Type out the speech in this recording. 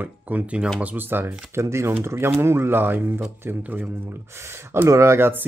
Continuiamo a spostare il candino, non troviamo nulla, infatti non troviamo nulla. Allora ragazzi,